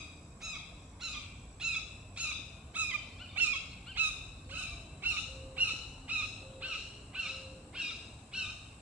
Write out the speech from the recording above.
(no speech)